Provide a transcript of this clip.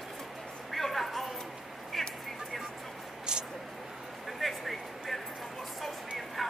To build our own entities and institutions. The next thing, we have to become more socially empowered.